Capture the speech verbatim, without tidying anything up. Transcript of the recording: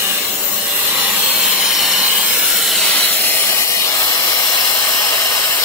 (no speech)